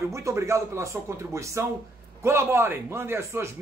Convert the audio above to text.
Muito obrigado pela sua contribuição. Colaborem, mandem as suas